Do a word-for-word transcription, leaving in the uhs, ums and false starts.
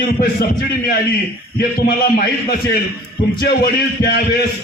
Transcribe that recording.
रुपये सबसिडी मिळाली हे तुम्हाला माहीत नसेल. तुमचे वडील त्यावेळेस.